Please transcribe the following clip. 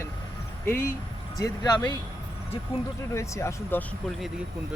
এই জেতগ্রামেই যে কুণ্ডটি রয়েছে, আসুন দর্শন করে নিয়ে এদিকে কুণ্ড।